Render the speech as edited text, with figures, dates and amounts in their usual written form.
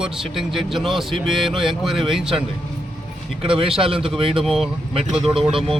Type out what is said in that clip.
Sitting జడ్జినో సిబిఐనో enquiry వేయించండి. ఇక్కడ వేషాలు ఎందుకు వేయడము, మెట్లు తుడవడము?